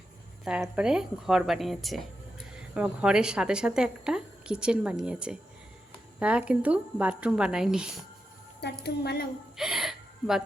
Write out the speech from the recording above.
তারপরে ঘর বানিয়েছে। আমার ঘরের সাথে সাথে একটা কিচেন বানিয়েছে, তা কিন্তু বাথরুম বানায়নি। বাথরুম বানাও।